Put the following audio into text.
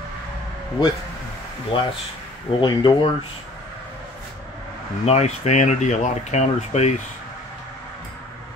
With glass rolling doors. Nice vanity, a lot of counter space.